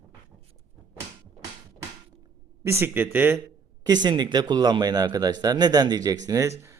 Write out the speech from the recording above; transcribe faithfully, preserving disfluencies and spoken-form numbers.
Bisikleti kesinlikle kullanmayın arkadaşlar. Neden diyeceksiniz?